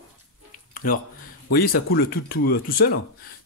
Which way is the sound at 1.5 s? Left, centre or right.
Left.